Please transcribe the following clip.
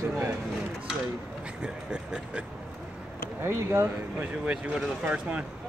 There you go. What you wish you would have the first one?